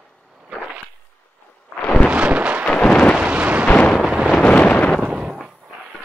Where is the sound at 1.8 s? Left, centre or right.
Left.